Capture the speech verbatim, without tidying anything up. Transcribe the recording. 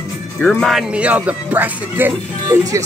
You remind me of the president. It's just